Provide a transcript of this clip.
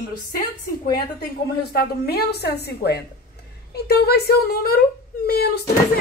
Número 150 tem como resultado menos 150. Então, vai ser o número menos 300.